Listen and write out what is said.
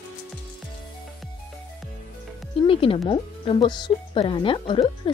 இன்றைக்கி நம்ம ரொம்ப சூப்பரான ஒரு